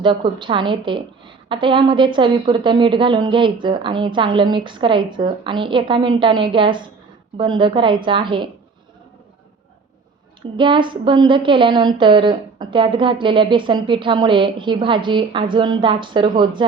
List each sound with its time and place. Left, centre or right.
0.0 s a woman's voice: centre
10.6 s a woman's voice: right